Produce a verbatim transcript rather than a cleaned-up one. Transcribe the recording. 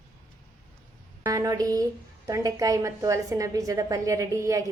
ನೋಡಿ, ತೊಂಡೆಕಾಯಿ ಮತ್ತು ಹಲಸಿನ ಬೀಜದ ಪಲ್ಯ ರೆಡಿಯಾಗಿದೆ.